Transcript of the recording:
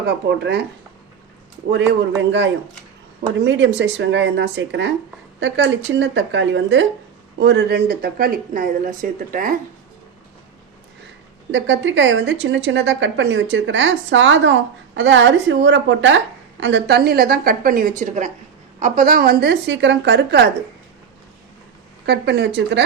போடுறேன். ஒரே ஒரு வெங்காயம், ஒரு மீடியம் சைஸ் வெங்காயம் தான் சேர்க்குறேன். தக்காளி, சின்ன தக்காளி வந்து ஒரு 2 தக்காளி நான் இதில் சேர்த்துட்டேன். இந்த கத்திரிக்காயை வந்து சின்ன சின்னதாக கட் பண்ணி வச்சுருக்கிறேன். சாதம், அதாவது அரிசி ஊற போட்டால் அந்த தண்ணியில் தான் கட் பண்ணி வச்சுருக்கிறேன். அப்போ தான் வந்து சீக்கிரம் கருக்காது. கட் பண்ணி வச்சுருக்கிறேன்.